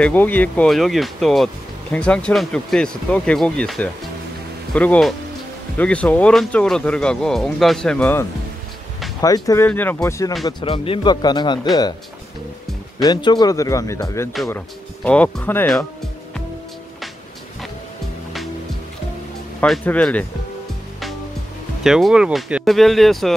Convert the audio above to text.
계곡이 있고 여기 또 평상처럼 쭉 돼 있어. 또 계곡이 있어요. 그리고 여기서 오른쪽으로 들어가고 옹달샘은 화이트밸리는 보시는 것처럼 민박 가능한데 왼쪽으로 들어갑니다. 왼쪽으로. 크네요. 화이트밸리 계곡을 볼게요. 화이트밸리에서.